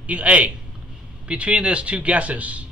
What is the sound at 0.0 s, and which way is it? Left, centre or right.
A man's voice, right.